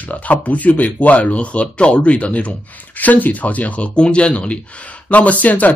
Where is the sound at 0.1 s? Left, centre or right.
Left.